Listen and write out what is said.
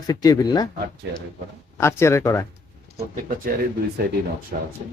Fit table না? 8 চেয়ারের করা। 8 চেয়ারের করা। প্রত্যেকটা চেয়ারের দুই সাইডে নকশা আছে।